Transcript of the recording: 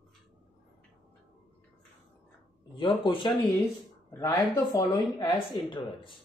Your question is, write the following as intervals.